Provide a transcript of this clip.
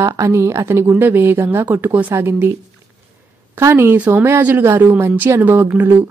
అని అతని గుండె వేగంగా కొట్టుకోసాగింది. కాని సోమయాజులు గారు మంచి అనుభవజ్ఞులు.